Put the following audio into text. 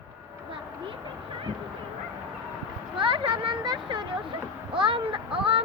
Bak bir tek şöyle bir şey var. Bazı anlamda söylüyorsun. O anda, o an.